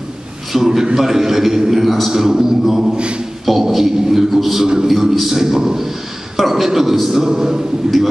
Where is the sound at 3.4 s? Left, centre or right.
Centre.